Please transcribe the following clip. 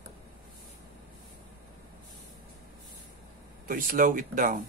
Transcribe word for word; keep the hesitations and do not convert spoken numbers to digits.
To slow it down.